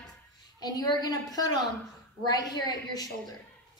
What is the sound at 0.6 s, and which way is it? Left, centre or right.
A woman's voice, centre.